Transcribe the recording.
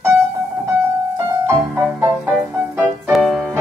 (no speech)